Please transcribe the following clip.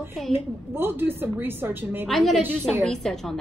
We'll do some research and maybe I'm going to do some research on.